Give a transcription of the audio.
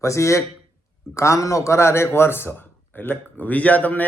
પછી એક કામનો કરાર એક વર્ષ, એટલે વિઝા તમને.